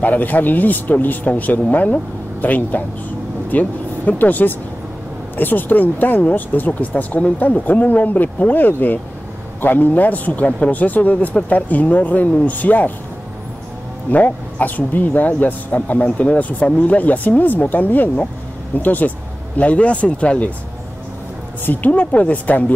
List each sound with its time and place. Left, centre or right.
0.0 s speech: left
14.1 s speech: left
21.6 s speech: left